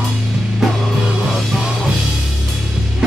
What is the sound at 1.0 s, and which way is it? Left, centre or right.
Music, centre.